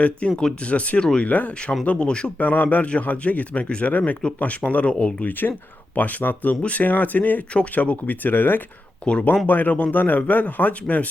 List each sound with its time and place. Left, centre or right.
0.0 s speech: left
2.4 s speech: left
5.2 s speech: left
9.0 s speech: centre
9.5 s speech: left